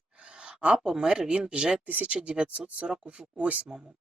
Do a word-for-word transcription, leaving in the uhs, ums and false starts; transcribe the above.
А помер він вже в тисяча дев'ятсот сорок восьмому.